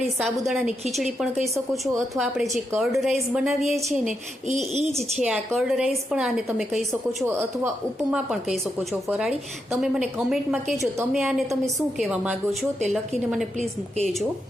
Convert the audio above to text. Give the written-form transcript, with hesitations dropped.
સાબુદાણાની ખીચડી પણ કહી શકો છો, અથવા આપણે જે કર્ડ રાઈસ બનાવીએ છીએ ને એ જ છે આ કર્ડ રાઈસ પણ આને તમે કહી શકો છો, અથવા ઉપમા પણ કહી શકો છો ફરાળી. તમે મને કમેન્ટમાં કહેજો તમે આને શું કહેવા માગો છો તે લખીને મને પ્લીઝ કહેજો.